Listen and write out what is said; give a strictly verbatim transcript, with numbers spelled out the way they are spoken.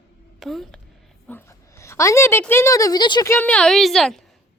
Bak. Bak. Anne, bekleyin orada, video çekiyorum ya, o yüzden.